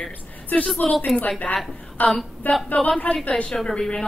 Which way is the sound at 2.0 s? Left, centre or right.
Left.